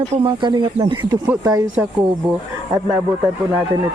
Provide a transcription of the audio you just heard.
Po mga kalingap, nandito po tayo sa Kubo at naabutan po natin.